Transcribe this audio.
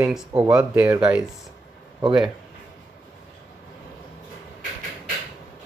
Things over there guys. Okay.